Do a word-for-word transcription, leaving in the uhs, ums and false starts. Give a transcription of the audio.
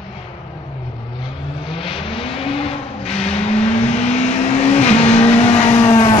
(no speech)